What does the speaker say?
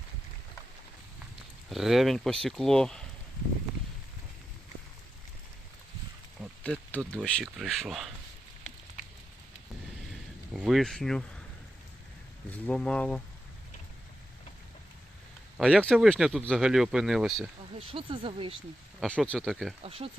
Ревінь посікло. От это дощик прийшов. Вишню зламало. А як ця вишня тут взагалі опинилася? А що це за вишні? А що це таке? А що це?